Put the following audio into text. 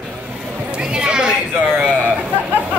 Some of these are.